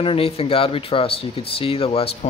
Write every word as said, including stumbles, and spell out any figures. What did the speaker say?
Underneath In God We Trust, you could see the West Point.